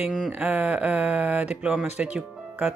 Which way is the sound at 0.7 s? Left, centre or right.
Right.